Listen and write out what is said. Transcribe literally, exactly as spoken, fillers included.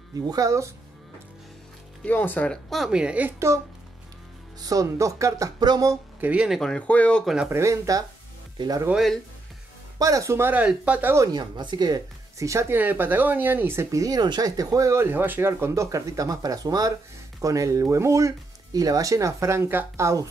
Dibujados. Y vamos a ver. Ah, miren, esto son dos cartas promo que viene con el juego, con la preventa que largó él, para sumar al Patagonian. Así que si ya tienen el Patagonian y se pidieron ya este juego, les va a llegar con dos cartitas más para sumar, con el Huemul y la ballena franca.